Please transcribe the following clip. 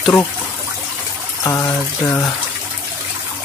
Truk, ada.